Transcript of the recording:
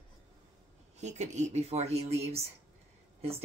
He could eat before he leaves his